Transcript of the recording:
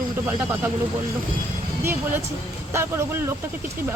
উল্টো পাল্টা কথাগুলো বললো, দিয়ে বলেছি। তারপর ও বললো লোকটাকে কিছু।